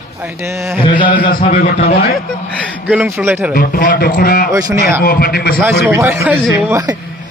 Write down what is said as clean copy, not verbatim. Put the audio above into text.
आयदे। रोजा रोजा साबायखर थाबाय। गोलोमफ्रुलायथारबाय। दतमा दख'रा ओइ सनिया। हारिमु आफादनि मोसाखावरि लाजिबावबाय। बिथांमोननिसिम। लाजिबावबाय।